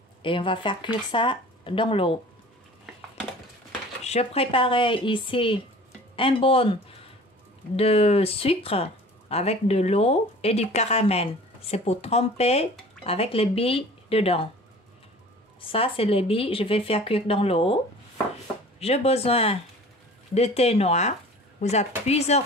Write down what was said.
Et on va faire cuire ça dans l'eau. Je préparais ici un bol de sucre avec de l'eau et du caramel. C'est pour tremper avec les billes dedans. Ça, c'est les billes. Je vais faire cuire dans l'eau. J'ai besoin de thé noir. Vous avez plusieurs.